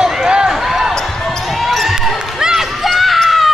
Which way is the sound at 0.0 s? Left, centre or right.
Centre.